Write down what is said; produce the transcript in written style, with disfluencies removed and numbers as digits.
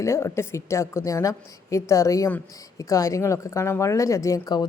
ഒട്ട് ഫിറ്റാക്കുന്നതാണ്. ഈ തറിയും ഈ കാര്യങ്ങളൊക്കെ കാണാൻ വളരെയധികം.